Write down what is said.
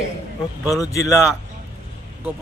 ભરૂચ જિલ્લા.